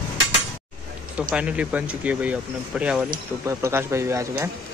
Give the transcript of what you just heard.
तो फाइनली बन चुकी है भाई अपने बढ़िया वाली। तो प्रकाश भाई भी आ चुके हैं।